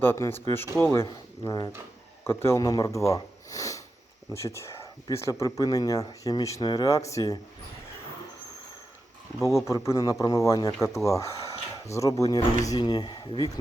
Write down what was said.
Благодатненської школи, котел номер 2. Значить, після припинення хімічної реакції було припинено промивання котла. Зроблені ревізійні вікна.